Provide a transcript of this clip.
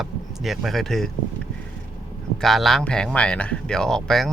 เรียกไม่ค่อยถือ ทำการล้างแผงใหม่นะ เดี๋ยวออกไปข้าง